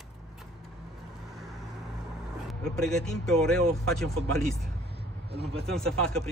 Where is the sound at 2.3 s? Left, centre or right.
Centre.